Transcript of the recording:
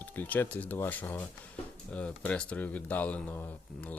Підключитись до вашого пристрою віддалено.